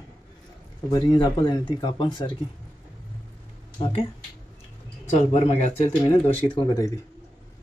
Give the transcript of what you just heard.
बरी जावपा जायना ती कापांक सारकी. ओके चल बरें, मागीर चल तुमी न्हू दोश कितको करताय ती.